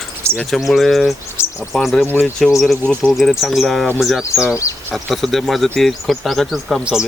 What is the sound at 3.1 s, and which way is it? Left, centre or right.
Speech, centre.